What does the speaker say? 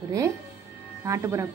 ஒரு நாட்டுப்புற.